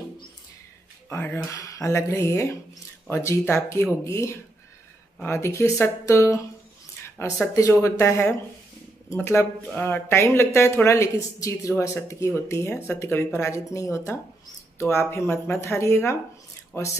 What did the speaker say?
और अलग रहिए और जीत आपकी होगी। देखिए सत्य जो होता है, मतलब टाइम लगता है थोड़ा, लेकिन जीत जो है सत्य की होती है। सत्य कभी पराजित नहीं होता। तो आप हिम्मत मत हारिएगा और।